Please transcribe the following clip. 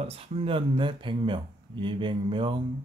3년 내 100명, 200명.